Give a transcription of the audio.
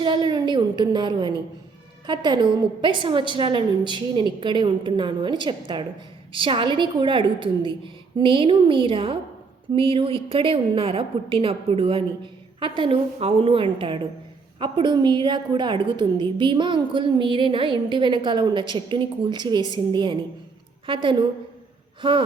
నుండి ఉంటున్నారు అని. అతను 30 సంవత్సరాల నుంచి నేను ఇక్కడే ఉంటున్నాను అని చెప్తాడు. శాలిని కూడా అడుగుతుంది, నేను మీరా మీరు ఇక్కడే ఉన్నారా పుట్టినప్పుడు అని. అతను అవును అంటాడు. అప్పుడు మీరా కూడా అడుగుతుంది, భీమా అంకుల్ మీరేనా ఇంటి వెనకాల ఉన్న చెట్టుని కూల్చివేసింది అని. అతను హా.